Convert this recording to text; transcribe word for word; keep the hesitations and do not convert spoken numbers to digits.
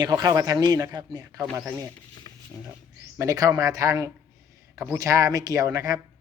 เขาเข้ามาทางนี้นะครับ เนี่ยเข้ามาทางนี้ นะครับไม่ได้เข้ามาทาง กัมพูชาไม่เกี่ยวนะครับ